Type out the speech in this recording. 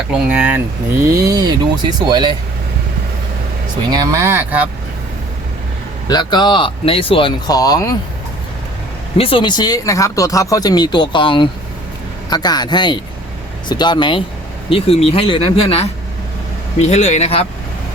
จากโรงงานนี่ดูสวยๆเลย สวยงามมากครับ แล้วก็ในส่วนของ มิตซูบิชินะครับ ตัวท็อปเขาจะมีตัวกรอง อากาศให้ สุดยอดไหม นี่คือมีให้เลยนะเพื่อนนะ มีให้เลยนะครับ